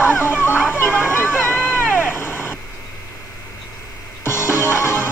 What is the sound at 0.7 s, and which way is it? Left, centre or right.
Vehicle, left.